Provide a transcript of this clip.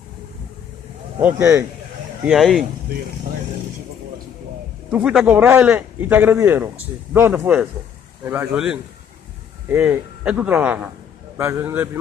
Ok, y ahí. Tú fuiste a cobrarle y te agredieron. Sí. ¿Dónde fue eso? En Bajolín. ¿En tú trabajas? Bajolín de.